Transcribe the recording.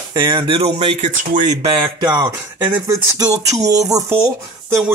And it'll make its way back down. And if it's still too overfull, then